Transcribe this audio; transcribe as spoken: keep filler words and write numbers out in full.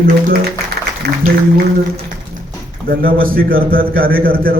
लोक इथे येऊन दंगामस्ती करतात, कार्यकर्त्यांवर.